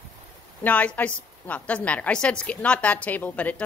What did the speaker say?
No, well, it doesn't matter. I said not that table, but it